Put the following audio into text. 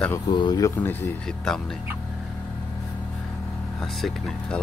Aku kuyuk nih si hitam nih. Asik nih. Kalau